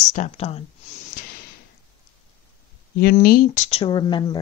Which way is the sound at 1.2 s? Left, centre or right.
Left.